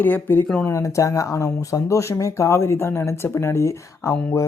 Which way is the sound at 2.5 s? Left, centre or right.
Left.